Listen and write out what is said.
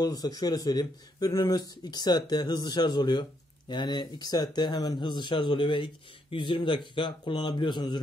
Olursak şöyle söyleyeyim. Ürünümüz 2 saatte hızlı şarj oluyor. Yani 2 saatte hemen hızlı şarj oluyor ve 120 dakika kullanabiliyorsunuz.